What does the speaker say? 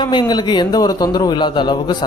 மீன்களுக்கு எந்த ஒரு தொந்தரவும் இல்லாத அளவுக்கு.